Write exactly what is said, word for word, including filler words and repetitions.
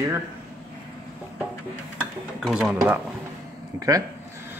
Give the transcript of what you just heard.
Here goes onto that one. Okay.